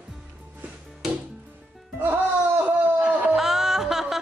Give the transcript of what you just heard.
Oh!